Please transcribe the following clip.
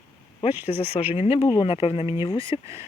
Бачите, засаджені. Не було, напевно, міні-вусів.